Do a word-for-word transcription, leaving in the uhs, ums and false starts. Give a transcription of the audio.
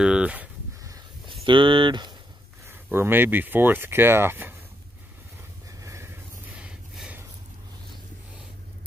Third or maybe fourth calf.